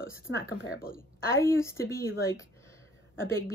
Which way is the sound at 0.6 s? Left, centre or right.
Left.